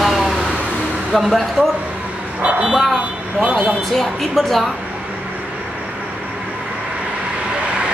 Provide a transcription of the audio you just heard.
Gầm bệ tốt. Thứ ba đó là dòng xe ít mất giá.